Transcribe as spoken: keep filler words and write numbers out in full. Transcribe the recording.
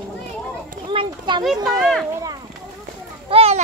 มันจำชื่อไม่ได้ เฮ้ยอะไร